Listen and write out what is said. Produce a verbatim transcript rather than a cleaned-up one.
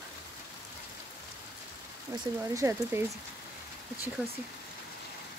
वैसे बारिश है तो तेज़ ही अच्छी खासी।